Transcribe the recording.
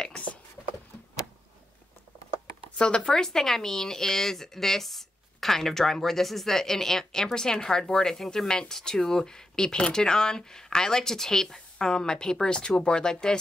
So the first thing I mean is this kind of drawing board. This is an ampersand hardboard. I think they're meant to be painted on. I like to tape my papers to a board like this.